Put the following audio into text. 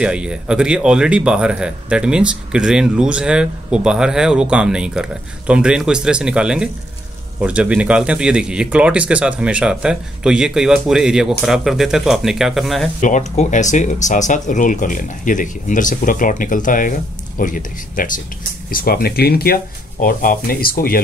आई है। अगर ये ऑलरेडी बाहर है, that means कि ड्रेन लूज है, वो बाहर है और वो काम नहीं कर रहा है, तो हम ड्रेन को इस तरह से निकालेंगे और जब भी निकालते हैं तो ये देखिए ये क्लॉट इसके साथ हमेशा आता है, तो ये कई बार पूरे एरिया को खराब कर देता है। तो आपने क्या करना है, क्लॉट को ऐसे साथ साथ रोल कर लेना है। ये देखिए अंदर से पूरा क्लॉट निकलता आएगा और ये देखिए that's it. इसको आपने क्लीन किया और आपने इसको येलो।